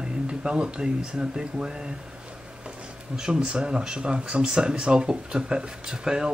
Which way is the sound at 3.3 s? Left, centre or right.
Right.